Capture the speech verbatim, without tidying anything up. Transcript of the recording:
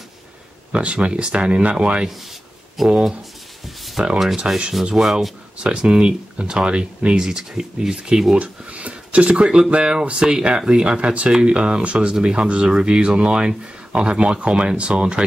We'll actually make it stand in that way, or that orientation as well, so it's neat and tidy and easy to keep, use the keyboard. Just a quick look there, obviously, at the iPad two. Um, I'm sure there's gonna be hundreds of reviews online. I'll have my comments on Tracy.